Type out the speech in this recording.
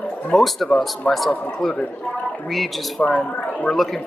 Most of us, myself included, we just find we're looking